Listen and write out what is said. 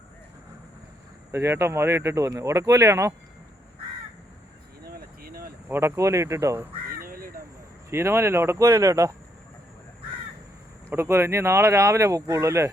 ചേട്ടൻ വല ഇട്ടിട്ട് വന്ന്. ഉടക്കുവലയാണോ? ഉടക്കുവല ഇട്ടിട്ടോ? ചീനവലയല്ല, ഉടക്കുവലല്ലേ ചേട്ടാ? ഉടക്കുവല. ഇനി നാളെ രാവിലെ പൊക്കുള്ളൂ അല്ലേ?